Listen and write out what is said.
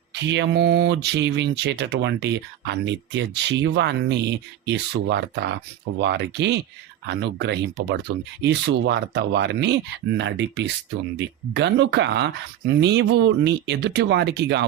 నిత్యము జీవించేటటువంటి ఆ నిత్య జీవాన్ని ఈ సువార్త వారికి అనుగ్రహింపబడుతుంది. ఈ సువార్త వారిని నడిపిస్తుంది. గనుక నీవు నీ ఎదుటి వారికి.